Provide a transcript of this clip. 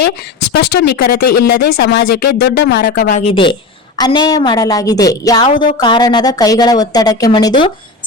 ಸ್ಪಷ್ಟ ನಿಖರತೆ ಇಲ್ಲದೆ ಸಮಾಜಕ್ಕೆ ದೊಡ್ಡ ಮಾರಕವಾಗಿದೆ. ಅನ್ಯಾಯ ಮಾಡಲಾಗಿದೆ. ಯಾವುದೋ ಕಾರಣದ ಕೈಗಳ ಒತ್ತಡಕ್ಕೆ ಮಣಿದು.